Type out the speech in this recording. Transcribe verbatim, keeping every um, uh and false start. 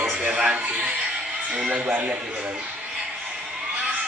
Peran sih. Ini lagu aneh gitu kan.